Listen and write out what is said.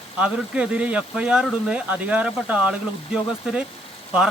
അവർക്കെതിരെ FIR ഇടുന്ന അധികാരപ്പെട്ട ആളുകൾ, ഉദ്യോഗസ്ഥർ.